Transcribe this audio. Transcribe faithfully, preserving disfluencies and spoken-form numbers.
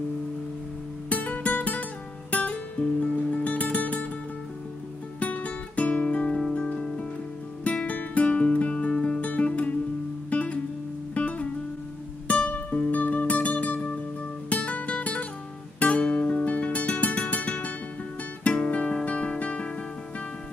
(no speech)